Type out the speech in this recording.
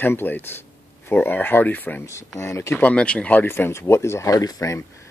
Templates for our HardieFrames. And I keep on mentioning HardieFrames. What is a HardieFrame?